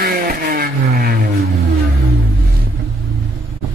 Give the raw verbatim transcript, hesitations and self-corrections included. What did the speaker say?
(no speech)